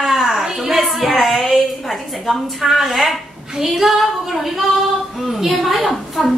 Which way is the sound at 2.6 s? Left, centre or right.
Centre.